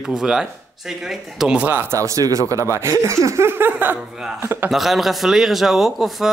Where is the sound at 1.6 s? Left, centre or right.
Right.